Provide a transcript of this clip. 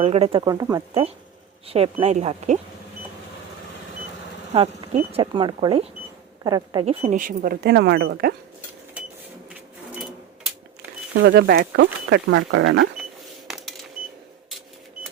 ಒಳಗಡೆ ತಗೊಂಡು ಮತ್ತೆ ಶೇಪ್ನ ಇಲ್ಲಿ ಹಾಕಿ ಹಾಕಿ ಚೆಕ್ ಮಾಡ್ಕೊಳ್ಳಿ. ಕರೆಕ್ಟಾಗಿ ಫಿನಿಶಿಂಗ್ ಬರುತ್ತೆ ನಾವು ಮಾಡುವಾಗ. ಇವಾಗ ಬ್ಯಾಕು ಕಟ್ ಮಾಡ್ಕೊಳ್ಳೋಣ.